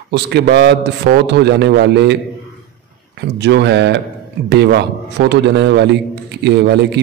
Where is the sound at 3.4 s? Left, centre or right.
Right.